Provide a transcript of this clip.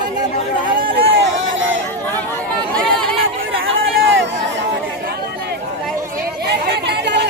రావాలి.